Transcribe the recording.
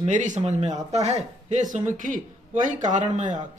मेरी समझ में आता है। हे सुमुखी, वही कारण मैं।